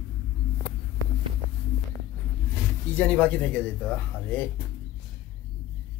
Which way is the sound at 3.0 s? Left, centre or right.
Centre.